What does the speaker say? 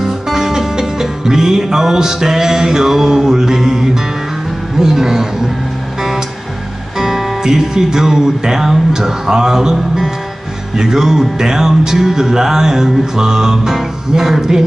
Mean old Stag O'Lee. Mean man. If you go down to Harlem, you go down to the Lion Club. Never been.